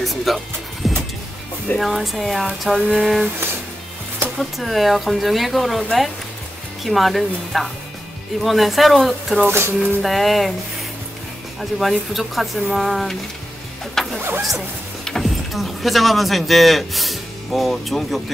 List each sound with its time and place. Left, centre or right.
0.0 s speech: centre
0.8 s vehicle: centre
1.8 s speech: centre
4.4 s speech: centre
9.5 s speech: right
10.0 s speech: centre
11.8 s speech: centre
14.0 s printer: centre
15.0 s speech: centre